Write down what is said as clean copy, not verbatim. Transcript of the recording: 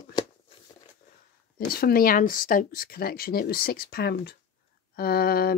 It's from the Anne Stokes collection. It was £6.